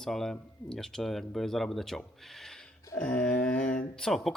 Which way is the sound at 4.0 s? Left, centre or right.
Centre.